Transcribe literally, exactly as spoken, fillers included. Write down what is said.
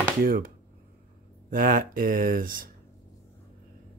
Cube. That is